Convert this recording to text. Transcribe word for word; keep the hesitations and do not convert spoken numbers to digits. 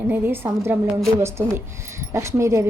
అనేది సముద్రంలో నుండి వస్తుంది. లక్ష్మీదేవి.